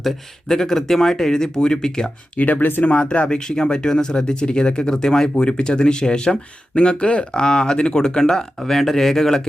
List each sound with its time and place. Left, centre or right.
0.0 s speech: centre
2.4 s speech: left
2.8 s speech: left; by 9.4 s centre